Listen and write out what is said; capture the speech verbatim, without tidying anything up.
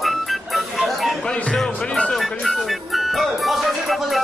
Um bocadinho só, um bocadinho só, um bocadinho só. Ei, faz assim para fazer.